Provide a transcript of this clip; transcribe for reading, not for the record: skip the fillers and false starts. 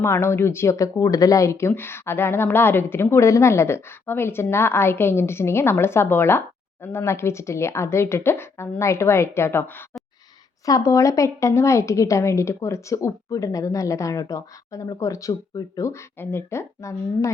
മണവും രുചിയൊക്കെ കൂടുതലായിരിക്കും. അതാണ് നമ്മൾ ആരോഗ്യത്തിനും കൂടുതൽ നല്ലത്. അപ്പോൾ വെളിച്ചെണ്ണ ആയി കഴിഞ്ഞിട്ടുണ്ടെങ്കിൽ നമ്മൾ സബോള നന്നാക്കി വെച്ചിട്ടില്ലേ, അത് ഇട്ടിട്ട് നന്നായിട്ട് വഴറ്റുക കേട്ടോ. സബോള പെട്ടെന്ന് വഴറ്റി കിട്ടാൻ വേണ്ടിയിട്ട് കുറച്ച് ഉപ്പിടുന്നത് നല്ലതാണ് കേട്ടോ. അപ്പോൾ നമ്മൾ കുറച്ച് ഉപ്പിട്ടു. എന്നിട്ട് നന്നായി.